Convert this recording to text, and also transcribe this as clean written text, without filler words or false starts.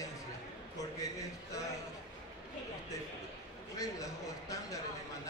Porque estas reglas o estándares emanadas.